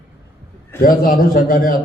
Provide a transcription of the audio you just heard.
त्याच अनुषंगाने.